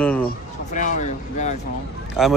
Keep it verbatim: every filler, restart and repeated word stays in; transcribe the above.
No, no. So friend, where are you from? I'm.